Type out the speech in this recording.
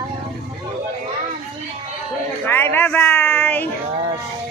Bye, bye-bye.